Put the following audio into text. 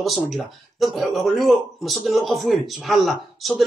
Sano jira. Dadku ma 32 qof weyn, subxaan Allah, 30.